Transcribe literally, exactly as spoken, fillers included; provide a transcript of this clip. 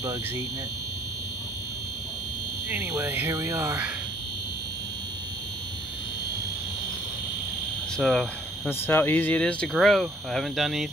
Bugs eating it. Anyway, here we are. So that's how easy it is to grow. I haven't done anything.